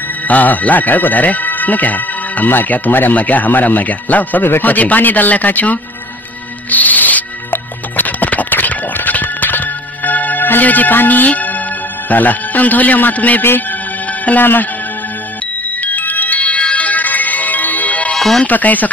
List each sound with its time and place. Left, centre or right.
0.3 s speech: left
6.7 s music: left
12.1 s speech: left
13.4 s speech: left
14.2 s speech: left
15.8 s music: left
18.1 s music: centre
18.4 s speech: left